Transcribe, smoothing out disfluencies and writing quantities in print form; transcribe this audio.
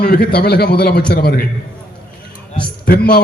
தமிழக முதலமைச்சர் அவர்கள் தென்.